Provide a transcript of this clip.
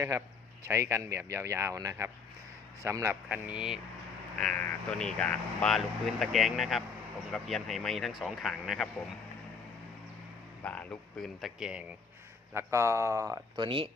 ครับใช้กันแบบยาวๆนะครับ สำหรับคันนี้ ตัวนี้ก็บาลูกปืนตะแกรงนะครับ ผมก็เปลี่ยนให้ไม้ทั้งสองข้างนะครับผม บาลูกปืนตะแกรง แล้วก็ตัวนี้